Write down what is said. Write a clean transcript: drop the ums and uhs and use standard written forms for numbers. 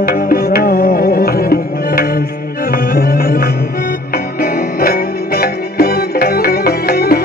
(no speech)